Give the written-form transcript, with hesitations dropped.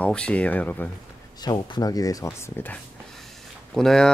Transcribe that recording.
9시에요 여러분. 샵 오픈하기 위해서 왔습니다. 꼬노야.